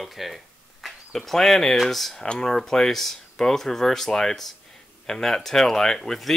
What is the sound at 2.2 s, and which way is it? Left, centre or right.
Speech, centre.